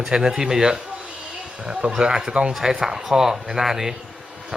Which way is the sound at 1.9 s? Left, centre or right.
Centre.